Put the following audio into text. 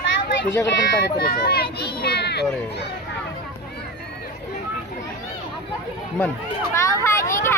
तुझ्याकडे पण पाणीपुरीच आहे. अरे वा. मन. पावभाजी.